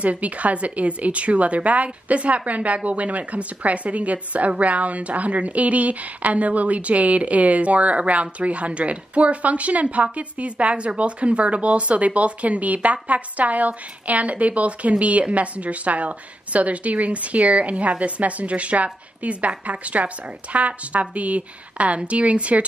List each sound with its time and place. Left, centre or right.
0.0 s a woman's voice: right